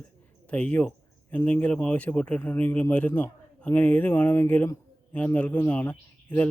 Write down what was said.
തയ്യോ എന്തെങ്കിലും ആവശ്യപ്പെട്ടിട്ടുണ്ടെങ്കിൽ മരുന്നോ അങ്ങനെ ഏത് വേണമെങ്കിലും ഞാൻ നൽകുന്നതാണ്. ഇതെല്ലാം.